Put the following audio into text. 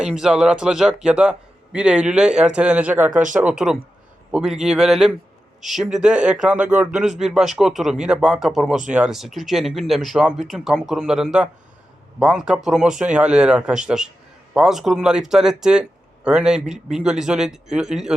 İmzalar atılacak ya da 1 Eylül'e ertelenecek arkadaşlar oturum. Bu bilgiyi verelim. Şimdi de ekranda gördüğünüz bir başka oturum. Yine banka promosyon ihalesi. Türkiye'nin gündemi şu an bütün kamu kurumlarında banka promosyon ihaleleri arkadaşlar. Bazı kurumlar iptal etti. Örneğin Bingöl İzole